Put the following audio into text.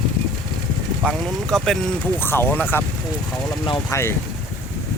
ฝั่งนู้นก็เป็นภูเขานะครับภูเขาลำเนาไพร